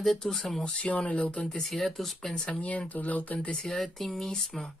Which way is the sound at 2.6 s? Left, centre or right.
Left.